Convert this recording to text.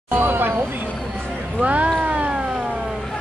Wow!